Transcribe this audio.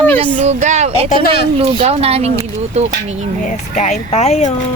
Kami ng lugaw. Ito na yung lugaw namin niluto kanina. Yes, kain tayo.